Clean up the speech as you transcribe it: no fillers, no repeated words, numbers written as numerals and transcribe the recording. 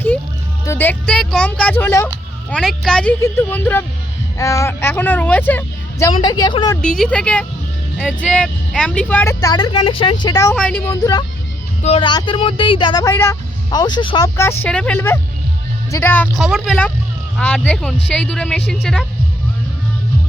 কি তো দেখতে কম কাজ হলেও অনেক কাজই কিন্তু বন্ধুরা এখনও রয়েছে। যেমনটা কি এখনও ডিজি থেকে যে অ্যাম্পলিফায়ারের তারের কানেকশান সেটাও হয়নি বন্ধুরা। তো রাতের মধ্যেই দাদাভাইরা অবশ্য সব কাজ সেরে ফেলবে, যেটা খবর পেলাম। আর দেখুন সেই দূরে মেশিন সেটা।